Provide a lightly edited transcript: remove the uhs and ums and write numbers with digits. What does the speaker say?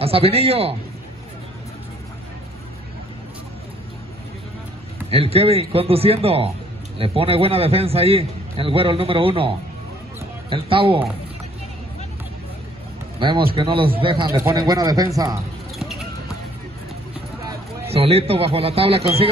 A Sabinillo. El Kevin conduciendo. Le pone buena defensa allí. El güero, el número 1. El Tavo. Vemos que no los dejan, le ponen buena defensa. Solito bajo la tabla consigue.